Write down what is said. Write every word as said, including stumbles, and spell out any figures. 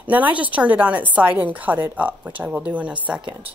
And then I just turned it on its side and cut it up, which I will do in a second.